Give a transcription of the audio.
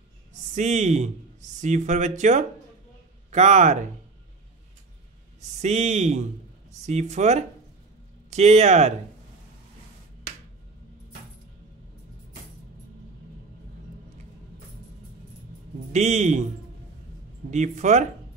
C, C for बच्चों car. C, C for chair. D, D for